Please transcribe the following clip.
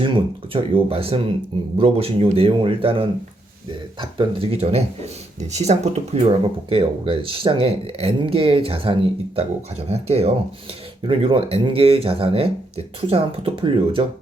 질문, 그쵸? 요 말씀 물어보신 요 내용을 일단은 답변 드리기 전에 시장 포트폴리오라는 걸 볼게요. 우리가 시장에 N개의 자산이 있다고 가정할게요. 이런 N개의 자산에 투자한 포트폴리오죠.